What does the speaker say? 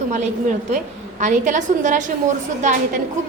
तुम्हाला एक मिळतोय आणि त्याला सुंदर असे मोरसुद्धा आहेत आणि खूप.